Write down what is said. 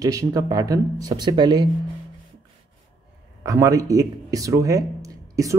का पैटर्न, सबसे पहले हमारी एक इसरो है। इसरो।